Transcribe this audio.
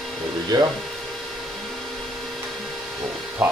There we go. We'll pop.